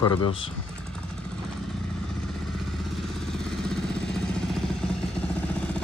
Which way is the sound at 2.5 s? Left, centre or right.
Centre.